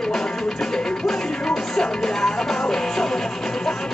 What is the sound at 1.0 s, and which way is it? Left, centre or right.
Music, centre.